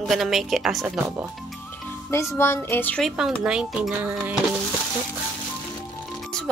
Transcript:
I'm gonna make it as adobo. This one is £3.99. Look. This